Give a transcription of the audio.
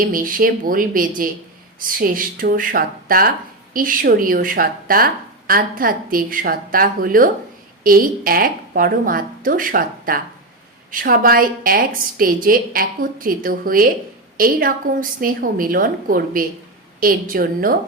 মিশে বলবে যে শ্রেষ্ঠ সত্তা, ঈশ্বরীয় সত্তা, আধ্যাত্মিক সত্তা হল এই এক পরমাত্ম সত্তা। সবাই এক স্টেজে একত্রিত হয়ে এই রকম স্নেহ মিলন করবে। এর জন্য।